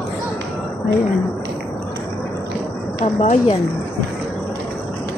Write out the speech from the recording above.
Ayan. Kabayan.